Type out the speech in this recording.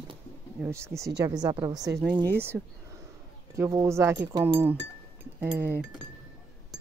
Eu esqueci de avisar para vocês no início que eu vou usar aqui como